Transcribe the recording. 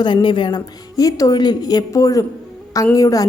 തന്നെ വേണം. ഈ തൊഴിലിൽ എപ്പോഴും അങ്ങയുടെ.